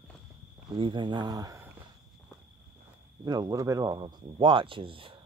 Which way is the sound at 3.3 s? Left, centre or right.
Centre.